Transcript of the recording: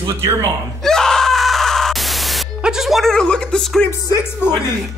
With your mom. I just wanted to look at the Scream 6 movie.